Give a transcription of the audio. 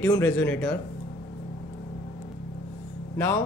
Tuned resonator. Now